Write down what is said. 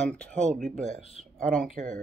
I'm totally blessed. I don't care.